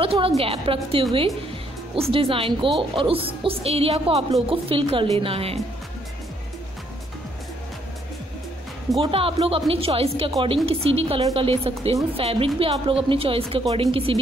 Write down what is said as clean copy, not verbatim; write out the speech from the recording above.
थोड़ा थोड़ा गैप रखते हुए उस डिज़ाइन को और उस एरिया को आप लोगों को फिल कर लेना है। गोटा आप लोग अपनी चॉइस के अकॉर्डिंग किसी भी कलर का ले सकते हो, फैब्रिक भी आप लोग अपनी चॉइस के अकॉर्डिंग किसी भी।